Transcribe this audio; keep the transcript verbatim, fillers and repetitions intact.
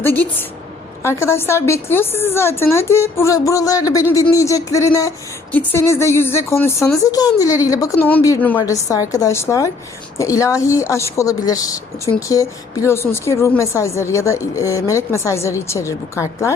Da git. Arkadaşlar bekliyor sizi zaten. Hadi bura, buralarda beni dinleyeceklerine gitseniz de yüz yüze konuşsanız ya kendileriyle. Bakın on bir numarası arkadaşlar. Ya, ilahi aşk olabilir. Çünkü biliyorsunuz ki ruh mesajları ya da e, melek mesajları içerir bu kartlar.